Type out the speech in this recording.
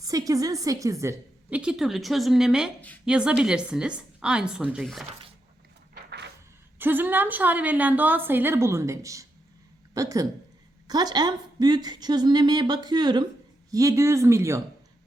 8'in 8'dir. İki türlü çözümleme yazabilirsiniz. Aynı sonuca gider. Çözümlenmiş hali verilen doğal sayıları bulun demiş. Bakın kaç en büyük çözümlemeye bakıyorum. 700 milyon.